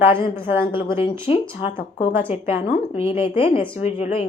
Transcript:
Rajendra Prasad uncle గురించి చాలా తక్కువగా చెప్పాను. వీలైతే నెక్స్ట్ వీడియోలో.